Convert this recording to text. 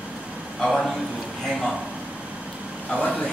I want you to hang on. I want to